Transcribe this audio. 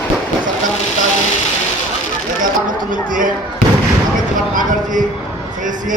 सरगम गुप्ता जी मुफ्त मिलती है। अमित भटनागर जी, श्री।